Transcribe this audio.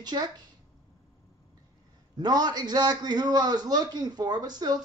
Check. Not exactly who I was looking for, but still.